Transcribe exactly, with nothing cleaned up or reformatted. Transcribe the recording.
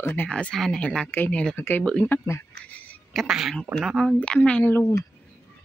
Nè, ở xa này là cây này là cây bự nhất nè, cái tàn của nó dã man luôn.